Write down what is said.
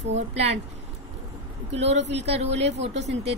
For plant. Chlorophyll का role है photosynthesis.